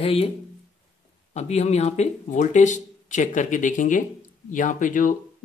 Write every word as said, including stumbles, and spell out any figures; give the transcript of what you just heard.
है ये। अभी हम यहाँ पे वोल्टेज चेक करके देखेंगे। यहाँ पे जो।